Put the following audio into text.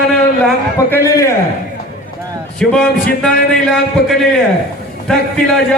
लांब पकडलेली आहे. शुभम शिंदाळेने लांब पकडलेली आहे. तक्तीला.